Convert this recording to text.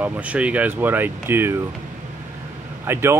I'm going to show you guys what I do. I don't